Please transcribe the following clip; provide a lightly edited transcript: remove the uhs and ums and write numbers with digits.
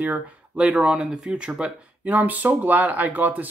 Here later on in the future. But, you know, I'm so glad I got this.